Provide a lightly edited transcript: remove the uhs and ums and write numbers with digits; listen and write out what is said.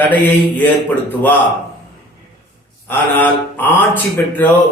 தடையை ஏற்படுத்துவார். ஆனால் ஆட்சி பெற்ற.